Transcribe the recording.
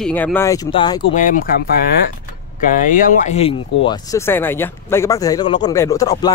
Ngày hôm nay chúng ta hãy cùng em khám phá cái ngoại hình của chiếc xe này nhé. Đây các bác thấy nó còn đèn nội thất offline.